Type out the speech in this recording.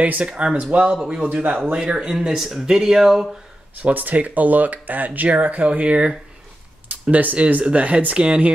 Basic arm as well, but we will do that later in this video. So let's take a look at Jerrico here. This is the head scan here.